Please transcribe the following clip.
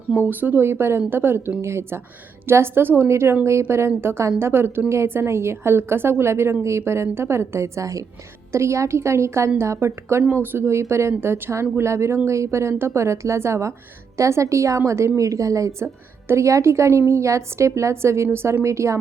मऊसूद होईपर्यंत परतून घ्यायचा. जास्त सोनेरी रंग येईपर्यंत कांदा परतून घ्यायचा नाही आहे, हलकासा गुलाबी रंग येईपर्यंत परतायचा आहे. तर या ठिकाणी कांदा पटकन मौसूद होईपर्यंत छान गुलाबी रंग येईपर्यंत परतला जावा, त्यासाठी यामध्ये मीठ घालायचं. तर या ठिकाणी मी याच स्टेपला चवीनुसार मीठ.